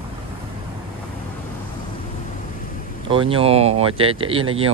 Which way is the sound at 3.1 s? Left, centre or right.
Centre.